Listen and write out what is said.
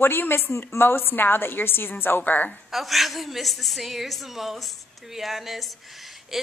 What do you miss most now that your season's over? I'll probably miss the seniors the most, to be honest.